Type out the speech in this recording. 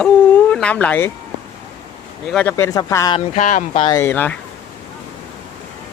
อู้น้ำไหล นี่ก็จะเป็นสะพานข้ามไปนะ